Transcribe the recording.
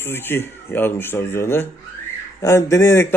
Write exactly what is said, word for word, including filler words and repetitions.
otuz iki yazmışlar üzerine. Yani deneyerek.